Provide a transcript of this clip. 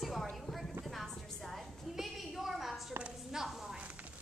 You are. You heard what the master said. He may be your master, but he's not mine.